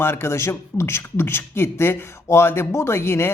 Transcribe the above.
Arkadaşım gitti. O halde bu da yine